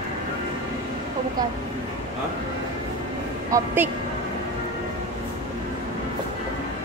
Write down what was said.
Oh, bukan. Hah? Optik.